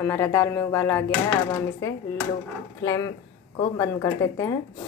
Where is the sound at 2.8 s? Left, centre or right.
Centre.